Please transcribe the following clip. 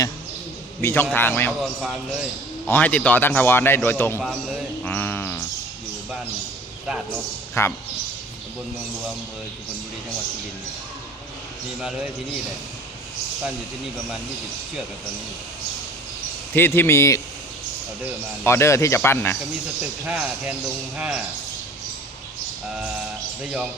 มีช่องทางไหมครับ ถาวรฟาร์มเลย อ๋อให้ติดต่อตั้งถาวรได้โดยตรง ฟาร์มเลย อ่า อยู่บ้านราดเนาะ ครับ ตำบลเมืองบัวอำเภอชุมพลบุรีจังหวัดสุรินทร์นี่มาเลยที่นี่แหละปั้นอยู่ที่นี่ประมาณ 20 เชือกกันตอนนี้ ที่มี ออเดอร์มา ออเดอร์ที่จะปั้นนะ ก็มีสตึก5แคนดง5ระยอง